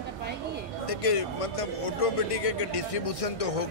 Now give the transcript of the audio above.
देखिए, मतलब ऑटोमेटिक है कि डिस्ट्रीब्यूशन तो हो।